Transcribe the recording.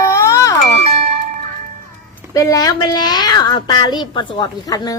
เป็นแล้วเป็นแล้ว เอาตารีบประกอบอีกคันนึง